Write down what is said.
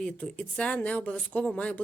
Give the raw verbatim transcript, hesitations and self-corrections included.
І це не обов'язково має бути.